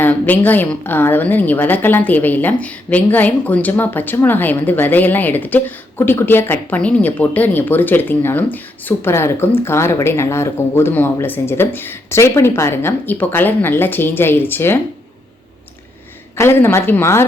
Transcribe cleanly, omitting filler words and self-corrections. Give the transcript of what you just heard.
வெங்காயம் அதை வந்து நீங்கள் வதக்கலாம் தேவையில்லை. வெங்காயம் கொஞ்சமாக பச்சை மிளகாயை வந்து விதையெல்லாம் எடுத்துகிட்டு குட்டி குட்டியாக கட் பண்ணி நீங்கள் போட்டு நீங்கள் பொரிச்சு எடுத்திங்கனாலும் சூப்பராக இருக்கும். கார வடை நல்லாயிருக்கும். கோதுமை மாவில் செஞ்சது ட்ரை பண்ணி பாருங்கள். இப்போ கலர் நல்லா சேஞ்ச் ஆயிருச்சு. கலர் இந்த மாதிரி.